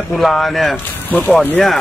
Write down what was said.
กุลาเนี่ยเมื่อก่อนเนี้ย